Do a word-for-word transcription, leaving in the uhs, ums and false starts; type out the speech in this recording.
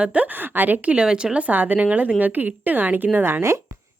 അര കിലോ വെച്ചുള്ള സാധനങ്ങൾ നിങ്ങൾക്ക് ഇട്ട് കാണിക്കുന്നതാണേ.